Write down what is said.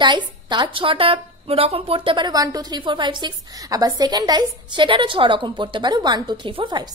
Dice, তার ছটা রকম পড়তে পারে 1 2 3 4 5 6। আবার সেকেন্ড ডাইস, সেটারও ছ রকম পড়তে পারে 1 2 3 4 5।